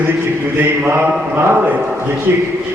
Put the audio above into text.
Великих людей мали, яких.